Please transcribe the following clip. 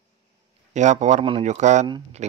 Ya, power menunjukkan